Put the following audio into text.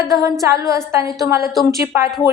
दहन चालू असताना तुम्हाला तुमची पाठ होळी.